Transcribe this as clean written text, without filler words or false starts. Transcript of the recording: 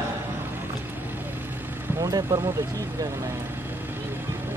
ᱚᱸᱰᱮ ᱯᱨᱚᱢᱳᱫ ᱫᱚ ᱪᱮᱫ ᱪᱤᱠᱟᱹ ᱠᱟᱱᱟᱭ?